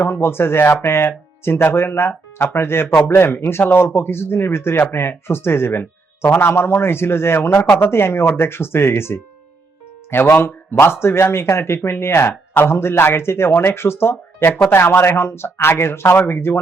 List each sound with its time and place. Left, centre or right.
0.0 s a man's voice: left
10.4 s a man's voice: left